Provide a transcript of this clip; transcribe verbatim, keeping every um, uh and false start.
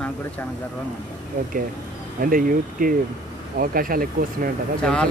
నాకు కూడా చాలా గర్వంగా ఉంది. ఓకే, అంటే యూత్కి అవకాశాలు ఎక్కువ వస్తున్నాయంటారా? చాలా.